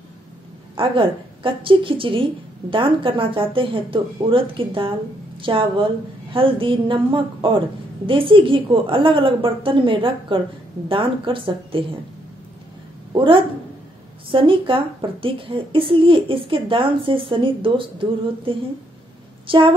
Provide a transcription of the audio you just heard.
अगर कच्ची खिचड़ी दान करना चाहते हैं तो उड़द की दाल, चावल, हल्दी, नमक और देसी घी को अलग अलग बर्तन में रखकर दान कर सकते हैं। उड़द शनि का प्रतीक है, इसलिए इसके दान से शनि दोष दूर होते हैं। चावल।